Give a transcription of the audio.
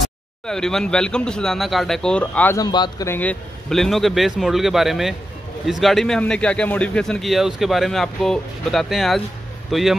Everyone, welcome to Sardana car decor. आज हम बात करेंगे बलेनो के बेस मॉडल के बारे में। इस गाड़ी में हमने क्या क्या मॉडिफिकेशन किया है उसके बारे में आपको बताते हैं आज। तो ये।